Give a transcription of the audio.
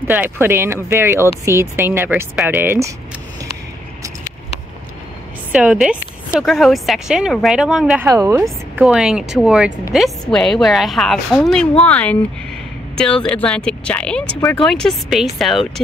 That I put in, very old seeds, they never sprouted. So this soaker hose section right along the hose going towards this way where I have only one Dill's Atlantic Giant, we're going to space out